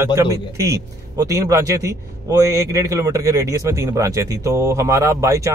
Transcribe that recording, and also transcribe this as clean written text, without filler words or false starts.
कभी थी वो 3 ब्रांचें थी, वो 1-1.5 किलोमीटर के रेडियस में 3 ब्रांचें थी। तो हमारा बाई चांस।